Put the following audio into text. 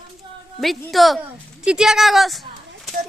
বৃত্ত। তৃতীয় কাগজ।